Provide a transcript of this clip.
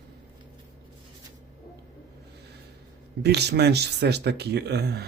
Більш-менш все ж таки.